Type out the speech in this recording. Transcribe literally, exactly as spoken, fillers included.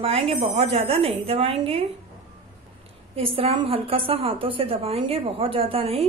दबाएंगे, बहुत ज़्यादा नहीं दबाएंगे। इस तरह हम हल्का सा हाथों से दबाएंगे, बहुत ज़्यादा नहीं।